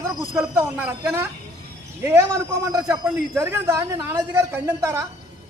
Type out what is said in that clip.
కుసుకలుపుతా ఉన్నారు, అంతేనా? ఏమనుకోమంటారు చెప్పండి? ఈ జరిగిన దాన్ని నానాజీ గారు ఖండిస్తారా?